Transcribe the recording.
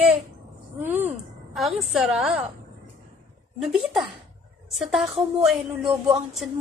Ang sarap! Nobita, sa takaw mo eh, lulubo ang tiyan.